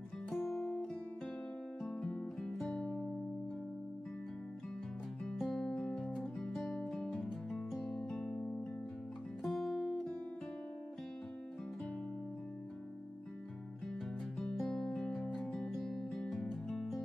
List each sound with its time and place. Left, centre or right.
0.3 s music: centre
1.8 s music: centre
2.7 s music: centre
5.2 s music: centre
5.8 s music: centre
6.1 s music: centre
9.4 s music: centre
14.4 s music: centre